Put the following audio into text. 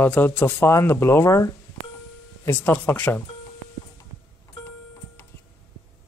The fan, the blower is not function.